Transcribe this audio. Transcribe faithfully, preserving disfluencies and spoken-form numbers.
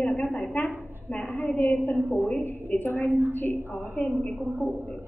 Là các giải pháp mà hát đê phân phối để cho các anh chị có thêm một cái công cụ để.